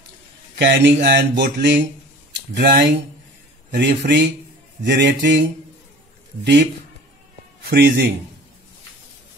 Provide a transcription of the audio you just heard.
Canning and bottling, drying, refrigerating, deep freezing.